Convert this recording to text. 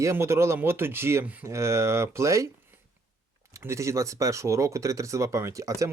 Є Motorola Moto G Play 2021 року, 332 пам'яті. А це